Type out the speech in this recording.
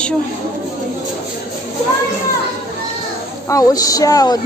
Що? А ось ще одна.